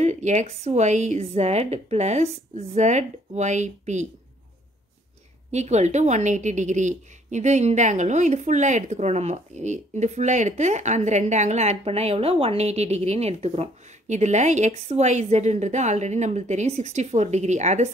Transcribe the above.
XYZ plus ZYP equal to 180 degree. இது இந்த ஆங்கிளும் இது ஃபுல்லாக எடுத்துக்கிறோம் நம்ம. இது ஃபுல்லாக எடுத்து அந்த ரெண்டு ஆங்கிளும் ஆட் பண்ணால் எவ்வளோ? 180 டிகிரின்னு எடுத்துக்கிறோம். இதில் XYZன்றது ஆல்ரெடி நம்மளுக்கு தெரியும் 64 டிகிரி. அதை.